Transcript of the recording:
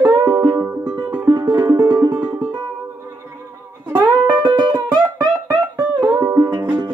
(no speech)